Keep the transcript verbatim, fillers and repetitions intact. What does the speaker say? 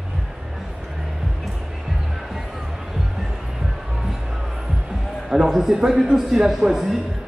Alors je sais pas du tout ce qu'il a choisi.